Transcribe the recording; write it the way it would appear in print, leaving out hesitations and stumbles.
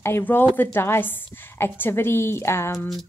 A roll the dice activity.